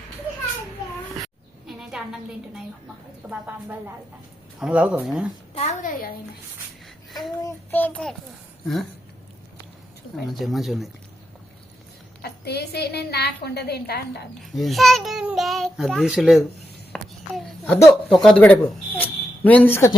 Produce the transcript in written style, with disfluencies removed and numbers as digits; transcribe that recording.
నేనైతే అన్నం తింటున్నా. ఇగో మా కృతిక బాబా అంబలు తాగుతాను. అమ్మ తాగుతావు ఏమే? తాగుతుంది కదా ఈమె. ఆ? మంచిగా మంచిగా ఉంది. అది తీసి నేను నాకుంటే తింటా అంటాను. ఏం? అది తీసి లేదు, అద్దు తొక్కద్దు బిడ్డ. ఇప్పుడు నువ్వేం తీసుకొచ్చావు?